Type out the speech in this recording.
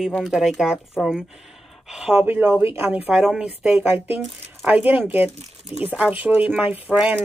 Ribbon that I got from Hobby Lobby, and if I don't mistake, I think I didn't get this. Actually, my friend